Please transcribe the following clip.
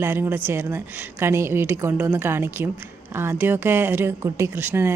എല്ലാവരും കൂടെ ചേർന്ന് കണി വീട്ടിൽ കൊണ്ടുവന്ന് കാണിക്കും. ആദ്യമൊക്കെ ഒരു കുട്ടി കൃഷ്ണനെ.